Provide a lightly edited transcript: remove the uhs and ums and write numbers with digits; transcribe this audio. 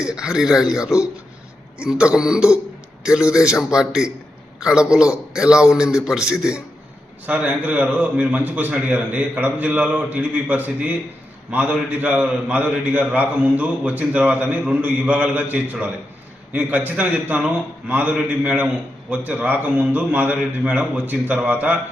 హరిరాయల్ గారు, ఇంతకుముందు తెలుగుదేశం పార్టీ కడపలో ఎలా ఉండింది పరిస్థితి? సార్ యాంకర్ గారు, మీరు మంచి క్వశ్చన్ అడిగారండి. కడప జిల్లాలో టీడీపీ పరిస్థితి మాధవరెడ్డి గారు రాకముందు, వచ్చిన తర్వాత అని రెండు విభాగాలుగా చేసి చూడాలి. నేను ఖచ్చితంగా చెప్తాను, మాధవరెడ్డి మేడం రాకముందు, మాధవరెడ్డి మేడం వచ్చిన తర్వాత.